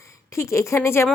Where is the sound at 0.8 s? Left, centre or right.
Left.